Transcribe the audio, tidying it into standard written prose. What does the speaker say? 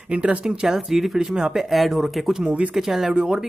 Interesting channels DD Free Dish में यहाँ पे ऐड हो रखे हैं। कुछ मूवीज के चैनल ऐड हुए और भी।